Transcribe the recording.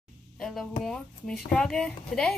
Hello everyone, it's me Stragan. Today